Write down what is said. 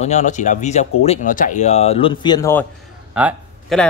Nhá, nó chỉ là video cố định, nó chạy luân phiên thôi. Đấy. Cái này.